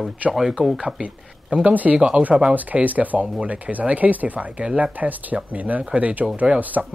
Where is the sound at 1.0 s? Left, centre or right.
Right.